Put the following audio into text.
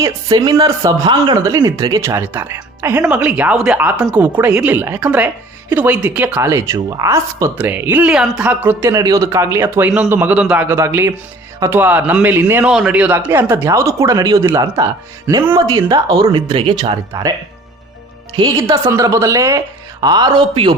Seminar ಸಭಾಂಗಣದಲ್ಲಿ ನಿದ್ರೆಗೆ ಜಾರಿದ್ದಾರೆ. ಆ ಹೆಣ್ಮಗಳಿಗೆ ಯಾವುದೇ ಆತಂಕವೂ ಕೂಡ ಇರಲಿಲ್ಲ. ಯಾಕಂದ್ರೆ ಇದು ವೈದ್ಯಕೀಯ ಕಾಲೇಜು, ಆಸ್ಪತ್ರೆ, ಇಲ್ಲಿ ಅಂತಹ ಕೃತ್ಯ ನಡೆಯೋದಕ್ಕಾಗಲಿ ಅಥವಾ ಇನ್ನೊಂದು ಮಗದೊಂದು ಆಗೋದಾಗ್ಲಿ ಅಥವಾ ನಮ್ಮ ಮೇಲೆ ಇನ್ನೇನೋ ನಡೆಯೋದಾಗ್ಲಿ ಅಂಥದ್ದು ಯಾವುದು ಕೂಡ ನಡೆಯೋದಿಲ್ಲ ಅಂತ ನೆಮ್ಮದಿಯಿಂದ ಅವರು ನಿದ್ರೆಗೆ ಜಾರಿದ್ದಾರೆ. ಹೀಗಿದ್ದ ಸಂದರ್ಭದಲ್ಲೇ ಆರೋಪಿಯೊಬ್ಬ.